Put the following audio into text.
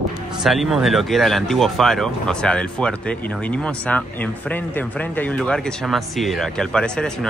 Salimos de lo que era el antiguo faro, o sea, del fuerte, y nos vinimos a enfrente hay un lugar que se llama Sidra, que al parecer es uno